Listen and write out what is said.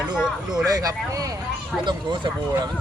รู้เลยครับ ไม่ต้องถูสบู่แล้วมัน